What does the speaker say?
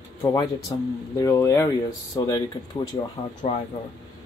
Provided some little areas so that you can put your hard drive or